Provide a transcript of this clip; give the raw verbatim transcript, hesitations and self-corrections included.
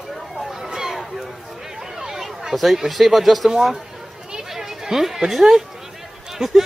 What's that? What'd you say about Justin Wong? Hmm? What'd you say?